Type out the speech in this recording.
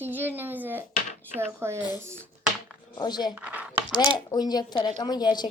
İkinci ürünümüzü şöyle koyuyoruz. Oje ve oyuncak tarak ama gerçek.